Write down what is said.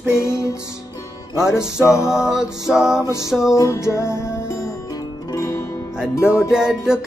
Speeds are the swords of a soldier. I know that the